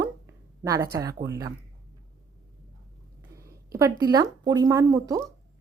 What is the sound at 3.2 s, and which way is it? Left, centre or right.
Speech, centre.